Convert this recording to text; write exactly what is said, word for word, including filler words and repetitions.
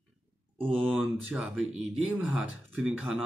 Und ja, wer Ideen hat für den Kanal,